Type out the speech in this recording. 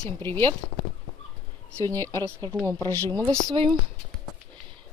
Всем привет! Сегодня расскажу вам про жимолость свою.